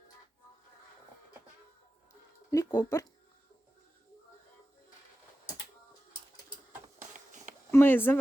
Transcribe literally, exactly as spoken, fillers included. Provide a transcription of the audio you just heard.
Лікопер. Ми